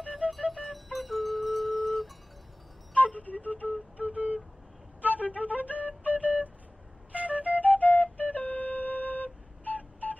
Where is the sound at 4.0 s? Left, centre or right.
Right.